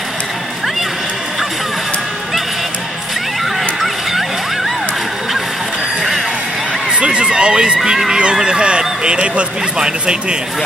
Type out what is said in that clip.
Sludge is always beating me over the head. 8A plus B is minus 18.